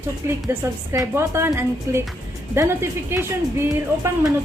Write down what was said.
To click the subscribe button and click the notification bell upang.